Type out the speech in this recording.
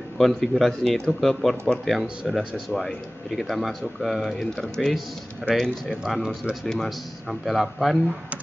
Konfigurasinya itu ke port-port yang sudah sesuai. Jadi kita masuk ke interface range FA0/5 sampai 8.